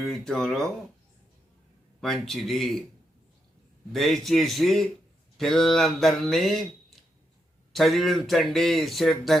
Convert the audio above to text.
జీవితంలో మంచిది. దయచేసి పిల్లలందరినీ చదివించండి శ్రద్ధ.